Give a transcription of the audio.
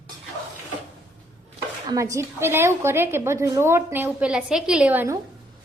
આમાં જીત પેલા એવું કરે કે બધું લોટ ને એવું પેલા શેકી લેવાનું.